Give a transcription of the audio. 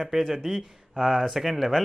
Page at the second level.